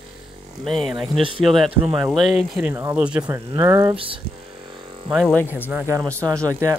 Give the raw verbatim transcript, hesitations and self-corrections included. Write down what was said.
Man, I can just feel that through my leg, hitting all those different nerves. My leg has not got a massage like that.